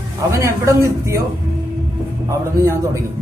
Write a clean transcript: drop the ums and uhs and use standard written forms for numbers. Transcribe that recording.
അവൻ എവിടെ നിർത്തിയോ അവിടെ നിന്ന് ഞാൻ തുടങ്ങി.